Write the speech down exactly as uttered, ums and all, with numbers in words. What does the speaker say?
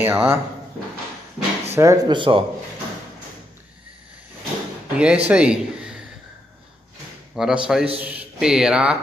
Lá. Certo, pessoal? E é isso aí. Agora é só esperar.